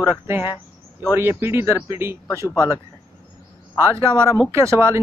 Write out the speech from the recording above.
रखते हैं और ये पीढ़ी दर पीढ़ी पशुपालक हैं। आज का हमारा मुख्य सवाल।